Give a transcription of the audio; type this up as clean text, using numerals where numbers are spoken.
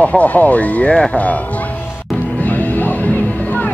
Oh, yeah.